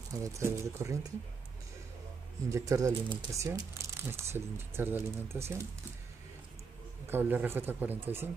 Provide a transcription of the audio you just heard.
Adaptador de corriente, inyector de alimentación, este es el inyector de alimentación, cable RJ45.